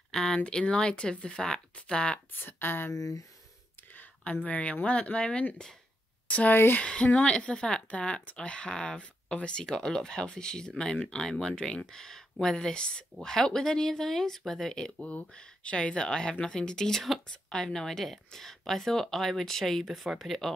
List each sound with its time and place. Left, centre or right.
0.1 s a sound: centre
0.4 s speech: centre
2.3 s speech: left
2.9 s speech: left
4.5 s speech: left
6.5 s speech: left
6.8 s a woman's voice: centre